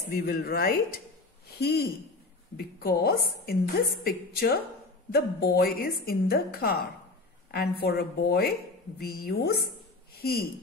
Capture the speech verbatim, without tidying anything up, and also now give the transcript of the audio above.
We will write he because in this picture the boy is in the car and for a boy we use he.